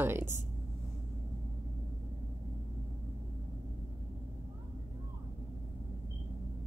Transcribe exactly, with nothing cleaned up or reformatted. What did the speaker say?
Lines.